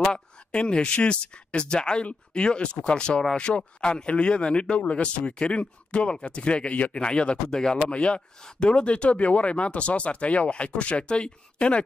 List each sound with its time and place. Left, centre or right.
0.5 s speech: left
7.9 s speech: left